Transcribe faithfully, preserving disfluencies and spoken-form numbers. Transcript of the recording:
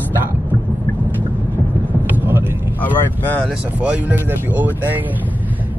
Stop. That's all they need. All right, fam. Listen, for all you niggas that be overthinking,